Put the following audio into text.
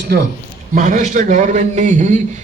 Maharashtra गव्हर्नमेंटनी ही.